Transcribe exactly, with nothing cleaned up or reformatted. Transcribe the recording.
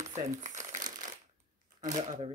Sense on the other.